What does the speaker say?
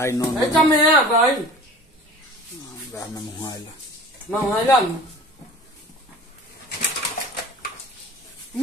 Ay, no, no. Échame agua ahí. Déjame mojarla. Mojarla.